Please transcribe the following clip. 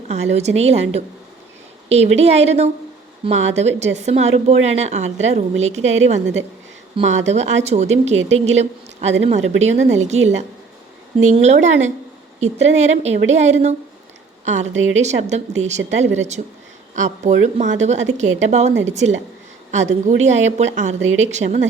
ആലോചനയിലാണ്ടു. എവിടെയായിരുന്നു? മാധവ് ഡ്രസ്സ് മാറുമ്പോഴാണ് ആർദ്ര റൂമിലേക്ക് കയറി വന്നത്. മാധവ് ആ ചോദ്യം കേട്ടെങ്കിലും അതിന് മറുപടിയൊന്നും നൽകിയില്ല. നിങ്ങളോടാണ്, ഇത്ര നേരം എവിടെയായിരുന്നു? ആർദ്രയുടെ ശബ്ദം ദേഷ്യത്താൽ വിറച്ചു. അപ്പോഴും മാധവ് അത് കേട്ട ഭാവം നടിച്ചില്ല. അതും കൂടിയായപ്പോൾ ആർദ്രയുടെ ക്ഷമ.